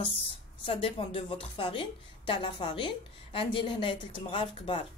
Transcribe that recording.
Ça dépend de votre farine، تاع la farine. عندي لهنايا 3 مغارف كبار.